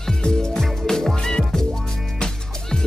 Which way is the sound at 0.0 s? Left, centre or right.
Centre.